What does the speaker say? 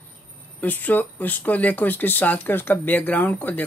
उसको देखो, उसके साथ का उसका बैकग्राउंड को देखो।